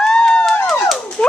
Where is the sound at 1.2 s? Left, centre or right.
Left.